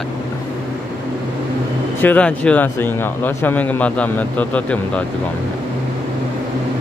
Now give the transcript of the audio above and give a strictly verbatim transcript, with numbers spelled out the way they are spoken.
秋段秋段是银行，那下面个嘛咱们都都点不到这个。